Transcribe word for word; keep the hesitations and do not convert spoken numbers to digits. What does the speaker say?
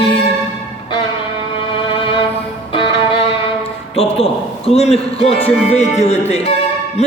Тобто, коли ми хочемо виділити, ми